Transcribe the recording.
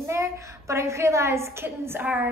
There, but I realized kittens are